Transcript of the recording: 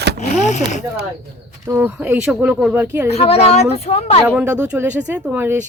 বুঝতে পেরেছো? তো এইসবগুলো করবো আর কি। আর এদিকে ব্রাহ্মণ দাদু চলে এসেছে তোমার।